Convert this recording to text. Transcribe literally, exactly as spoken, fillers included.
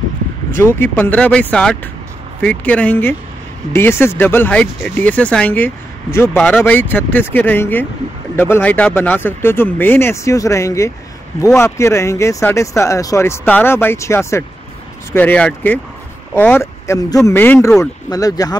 जो कि पंद्रह बाई साठ फीट के रहेंगे। D S S double height D S S आएंगे जो बारह बाई छत्तीस के रहेंगे, डबल हाइट आप बना सकते हो। जो मेन एस सी ओस रहेंगे वो आपके रहेंगे साढ़े सॉरी सतारह बाई छियासठ स्क्वायर यार्ड के। और जो मेन रोड मतलब जहाँ।